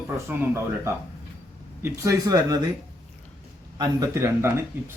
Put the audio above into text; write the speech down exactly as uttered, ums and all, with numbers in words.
പ്രശ്നമൊന്നും ഉണ്ടാവില്ല കേട്ടോ. ഹിപ് സൈസ് വരുന്നത് അൻപത്തി രണ്ടാണ് ഹിപ്.